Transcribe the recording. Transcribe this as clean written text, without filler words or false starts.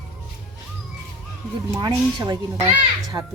Good morning সবাইকে। ছাতু।